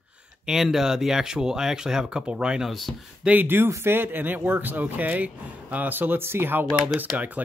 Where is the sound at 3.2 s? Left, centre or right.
Right.